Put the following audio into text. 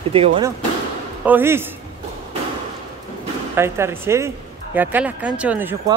¿Viste qué bueno? Oh, His. Ahí está Rizzetti. Y acá las canchas donde yo jugaba.